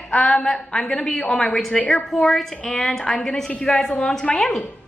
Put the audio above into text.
I'm gonna be on my way to the airport and I'm gonna take you guys along to Miami.